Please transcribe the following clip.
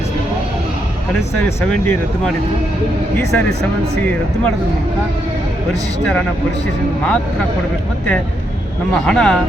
ಕಳೆದ ಸಾರಿ 7D ರದ್ದು ಮಾಡಿದರು. ಈ ಸಾರಿ 7C ರದ್ದು ಮಾಡೋದ್ರ ಮೂಲಕ ಪರಿಶಿಷ್ಟರ ಹಣ ಪರಿಶಿಷ್ಟರಿಗೆ ಮಾತ್ರ ಕೊಡಬೇಕು ಮತ್ತು ನಮ್ಮ ಹಣ.